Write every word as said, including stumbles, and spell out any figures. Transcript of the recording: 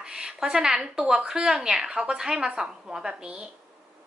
เพราะฉะนั้นตัวเครื่องเนี่ยเขาก็จะให้มาสองหัวแบบนี้